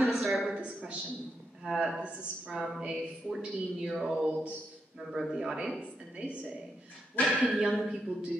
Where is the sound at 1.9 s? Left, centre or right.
Right.